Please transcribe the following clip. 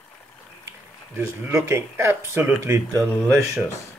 It is looking absolutely delicious.